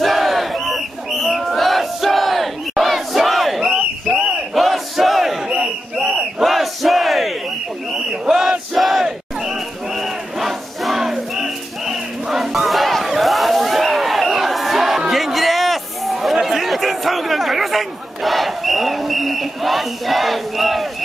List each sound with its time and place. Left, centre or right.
0.0 s battle cry: centre
5.5 s battle cry: centre
6.4 s battle cry: centre
8.3 s battle cry: centre
8.7 s battle cry: centre
9.0 s battle cry: centre